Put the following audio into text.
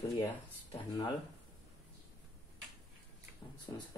Itu ya, sudah 0. Langsung.